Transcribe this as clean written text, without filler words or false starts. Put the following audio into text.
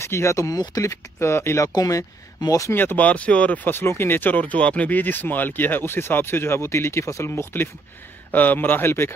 की है। तो मुख्तलिफ़ इलाकों में मौसमी एतबार से और फसलों की नेचर और जो आपने बीज इस्तेमाल किया है उस हिसाब से जो है वो तिली की फसल मुख्तलिफ़ मराहिल पे।